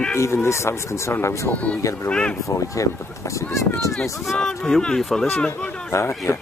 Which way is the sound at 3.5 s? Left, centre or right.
Left.